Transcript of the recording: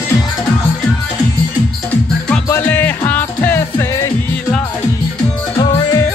कबले हाथे से हिलाई।